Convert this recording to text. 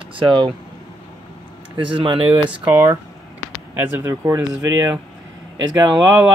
So this is my newest car as of the recording of this video. It's got a lot of